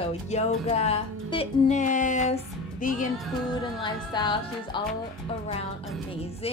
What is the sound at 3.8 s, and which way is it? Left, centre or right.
Speech, centre.